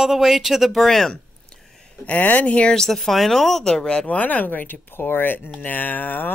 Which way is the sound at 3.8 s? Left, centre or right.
Centre.